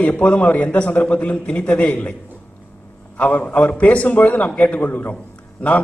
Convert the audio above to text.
எப்போதும் அவர் எந்த சந்தர்ப்பத்திலும் திணித்ததே இல்லை. அவர் பேசும்பொழுது நாம் கேட்டுக்கொள்கிறோம். நாம்.